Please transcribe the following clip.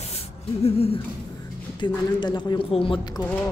Buti na lang dala ko yung kumot ko.